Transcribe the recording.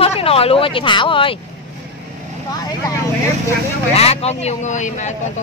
Hết cái nồi luôn á chị Thảo ơi. À còn nhiều người mà còn.